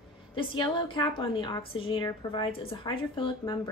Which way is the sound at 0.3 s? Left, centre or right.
Centre.